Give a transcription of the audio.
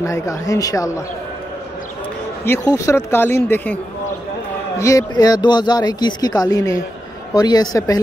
बनाएगा इंशाअल्लाह। ये खूबसूरत कालीन देखें, ये 2021 की कालीन है और ये इससे पहले।